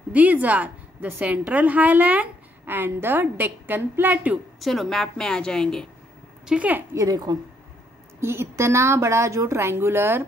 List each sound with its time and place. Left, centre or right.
0.1 s a woman's voice: right
2.6 s a woman's voice: right
4.6 s a woman's voice: centre
6.5 s a woman's voice: centre
6.9 s a woman's voice: right
8.2 s a woman's voice: right